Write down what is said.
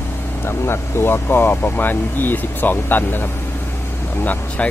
น้ำหนักตัวก็ประมาณ 22 ตันนะครับ น้ำหนักใช้